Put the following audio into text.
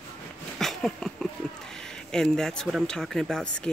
And that's what I'm talking about, skin.